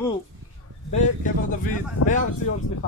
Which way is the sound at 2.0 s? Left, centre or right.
Left.